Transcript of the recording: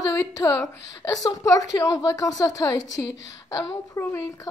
De 8 heures. Elles sont parties en vacances à Tahiti. Elles m'ont promis.